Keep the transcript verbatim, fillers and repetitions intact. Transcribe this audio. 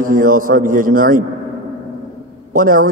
Ve ashabihi ecma'in. Ve.